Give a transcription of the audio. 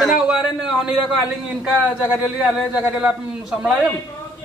Na owaren honira ko aling inka jagar leli, ale jagar leli samlayam.